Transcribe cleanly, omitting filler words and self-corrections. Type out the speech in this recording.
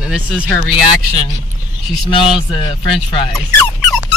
And this is her reaction. She smells the French fries.